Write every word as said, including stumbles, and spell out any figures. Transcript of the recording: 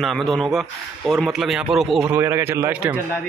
नाम है दोनों का। और मतलब यहाँ पर ऑफर वगैरह क्या चल रहा है इस टाइम?